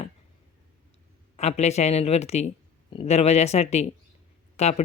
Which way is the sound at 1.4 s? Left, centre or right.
Left.